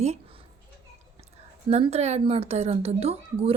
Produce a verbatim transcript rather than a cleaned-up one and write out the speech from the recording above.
ನಂತರ ಆ್ಯಡ್ ಮಾಡ್ತಾ ಇರೋವಂಥದ್ದು ಗೂರ.